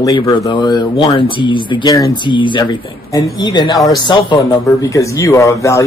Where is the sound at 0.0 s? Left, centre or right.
Centre.